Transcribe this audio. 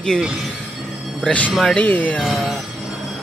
Brush ಮಾಡಿ.